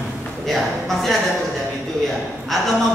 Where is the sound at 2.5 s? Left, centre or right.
Centre.